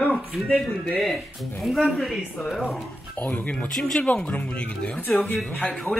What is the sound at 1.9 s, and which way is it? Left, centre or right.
Speech, centre.